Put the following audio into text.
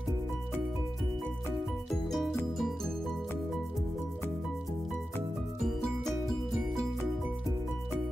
(no speech)